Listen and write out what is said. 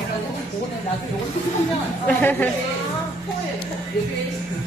그거는 나중에 요거 하면 여기.